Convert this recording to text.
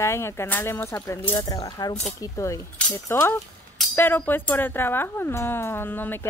En el canal hemos aprendido a trabajar un poquito de todo, pero pues por el trabajo no me queda.